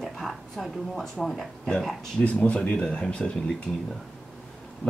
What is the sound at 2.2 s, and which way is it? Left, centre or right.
Speech, left.